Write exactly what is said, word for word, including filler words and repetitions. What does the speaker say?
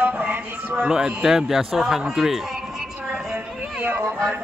Look at them, they are so hungry.